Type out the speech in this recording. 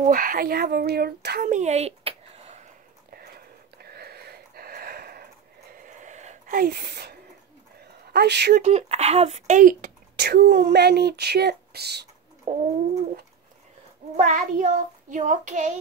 I have a real tummy ache. I shouldn't have ate too many chips. Oh, Mario, you okay?